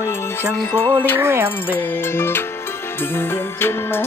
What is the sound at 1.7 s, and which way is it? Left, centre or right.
Music, left.